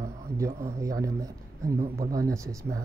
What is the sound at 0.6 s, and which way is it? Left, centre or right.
Speech, centre.